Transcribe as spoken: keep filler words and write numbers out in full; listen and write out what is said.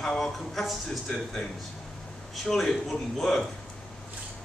How our competitors did things. Surely it wouldn't work.